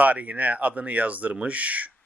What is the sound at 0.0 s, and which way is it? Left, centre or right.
Speech, right.